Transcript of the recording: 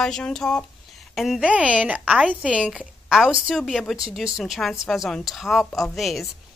On top. And then I think I'll still be able to do some transfers on top of this.